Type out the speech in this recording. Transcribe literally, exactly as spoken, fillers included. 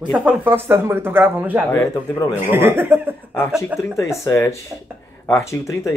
Você tá falando falso, mas eu tô gravando já. Ah, é, então não tem problema, vamos lá. Artigo trinta e sete, artigo trinta e